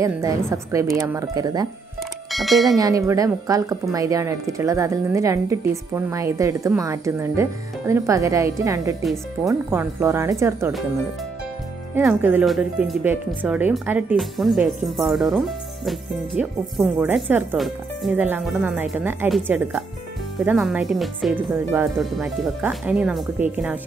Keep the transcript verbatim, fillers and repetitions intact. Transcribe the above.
എന്തായാലും സബ്സ്ക്രൈബ് ചെയ്യാൻ മറക്കരുത്. അപ്പോൾ ഇതാ ഞാനിവിടെ മുക്കാൽ കപ്പ് മൈദയാണ് എടുത്തിട്ടുള്ളത്. അതിൽ നിന്ന് രണ്ട് ടീസ്പൂൺ മൈദ എടുത്ത് മാറ്റുന്നുണ്ട്. അതിന് പകരമായിട്ട് രണ്ട് ടീസ്പൂൺ കോൺഫ്ലോറാണ് ചേർത്ത് കൊടുക്കുന്നത്. ഇനി നമുക്കിതിലോട്ടൊരു പിഞ്ച് ബേക്കിംഗ് സോഡയും അര ടീസ്പൂൺ ബേക്കിംഗ് പൗഡറും ഒരു പിഞ്ച് ഉപ്പും കൂടെ ചേർത്ത് കൊടുക്കാം. ഇനി ഇതെല്ലാം കൂടെ നന്നായിട്ടൊന്ന് അരിച്ചെടുക്കാം. ഇത് നന്നായിട്ട് മിക്സ് ചെയ്ത് ഒരു ഭാഗത്തോട്ട് മാറ്റി വെക്കാം. ഇനി നമുക്ക് കേക്കിന് ആവശ്യം